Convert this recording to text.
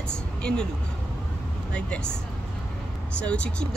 In the loop, like this. So to keep